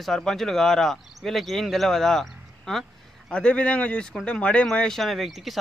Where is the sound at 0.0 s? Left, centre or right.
Centre.